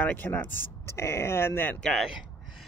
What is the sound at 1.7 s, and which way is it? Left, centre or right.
Speech, centre.